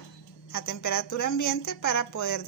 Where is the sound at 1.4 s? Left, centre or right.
Centre.